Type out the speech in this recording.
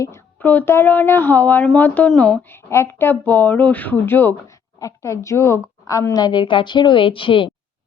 প্রতারণা হওয়ার মতনও একটা বড় সুযোগ, একটা যোগ আপনাদের কাছে রয়েছে।